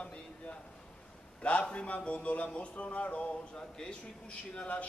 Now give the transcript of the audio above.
Famiglia. La prima gondola mostra una rosa che sui cuscini alla